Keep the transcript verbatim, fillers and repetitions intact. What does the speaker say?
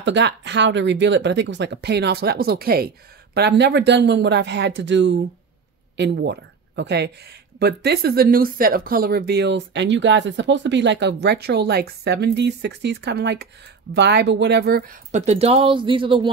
Forgot how to reveal it, but I think it was like a paint off, so that was okay. But I've never done one what I've had to do in water, okay? But this is the new set of color reveals, and you guys, it's supposed to be like a retro, like seventies, sixties kind of like vibe or whatever. But the dolls, these are the ones.